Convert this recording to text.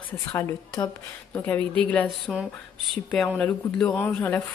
Ça sera le top. Donc avec des glaçons, super. On a le goût de l'orange à la.